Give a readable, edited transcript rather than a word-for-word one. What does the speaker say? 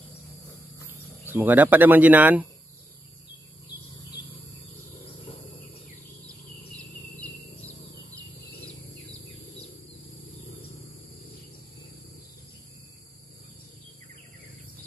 Semoga dapat ya Bang Jinan.